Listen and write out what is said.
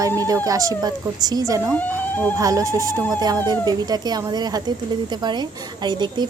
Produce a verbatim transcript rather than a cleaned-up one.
মিলে ওকে আশীর্বাদ করছি যেন ও ভালো সুষ্ঠু মতে আমাদের বেবিটাকে আমাদের হাতে তুলে দিতে পারে। আর এই দেখতেই।